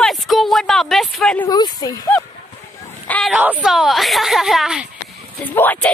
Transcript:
At school with my best friend Lucy. And also, this boy.